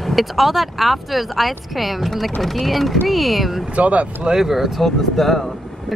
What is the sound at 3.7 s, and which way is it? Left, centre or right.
Speech, right.